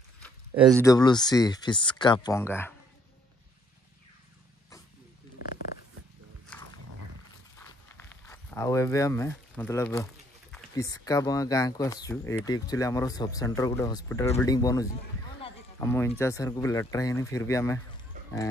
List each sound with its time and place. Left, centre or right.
0.2 s a sound: centre
0.8 s speech: centre
5.4 s zipper: left
7.5 s walk: centre
10.5 s speech: centre
15.4 s run: centre
16.2 s speech: centre